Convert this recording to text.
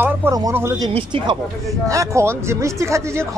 খাওয়ার পরে মনে হলো যে মিষ্টি খাবো। এখন যে মিষ্টি খাইতে যে।